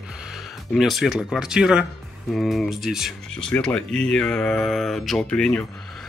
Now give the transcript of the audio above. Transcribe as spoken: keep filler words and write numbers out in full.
У меня светлая квартира, здесь все светло, и э, джалапеньо.